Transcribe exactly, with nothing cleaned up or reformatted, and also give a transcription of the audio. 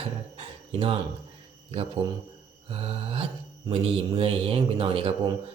พี่น้อง นี่ครับผมเอิ้ดมื้อนี้เมื่อยแฮงพี่น้องนี่ครับผม